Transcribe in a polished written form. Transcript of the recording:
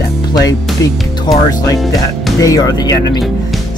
That play big guitars like that, they are the enemy.